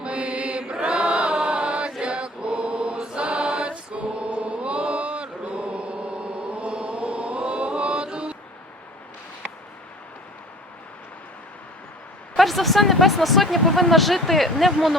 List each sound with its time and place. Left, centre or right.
0.0 s mantra: right
2.0 s choir: right
12.4 s speech: centre